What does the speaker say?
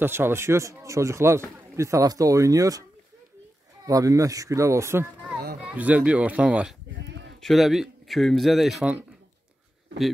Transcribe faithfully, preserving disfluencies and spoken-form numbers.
Çalışıyor. Çocuklar bir tarafta oynuyor. Rabbime şükürler olsun. Güzel bir ortam var. Şöyle bir köyümüze de İrfan bir.